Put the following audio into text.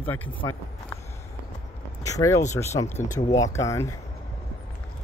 If I can find trails or something to walk on.